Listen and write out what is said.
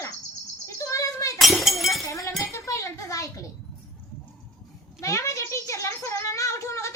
ते तुम्हालाच माहित आहे, तुम्ही म्हणताय मला, मी तर पहिल्यांदाच ऐकले. बाया, माझ्या टीचरला, सरांना नाव ठेवू नका.